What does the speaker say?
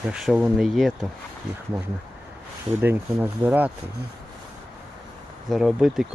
Якщо вони є, то їх можна швиденько назбирати і заробити.